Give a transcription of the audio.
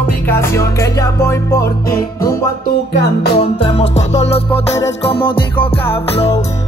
Ubicación, que ya voy por ti, rumbo a tu cantón. Traemos todos los poderes como dijo K-Flow.